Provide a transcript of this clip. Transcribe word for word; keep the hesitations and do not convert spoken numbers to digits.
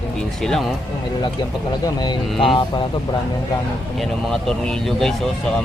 fifteen lang oh. May lalagyan pa talaga, may Mm. kaha pa na to, brand new brand new. Yan ang mga tornilyo guys oh, saka.